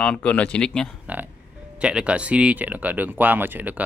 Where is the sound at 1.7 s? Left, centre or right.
Centre.